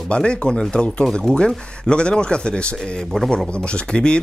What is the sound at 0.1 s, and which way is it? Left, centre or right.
A man's voice, left.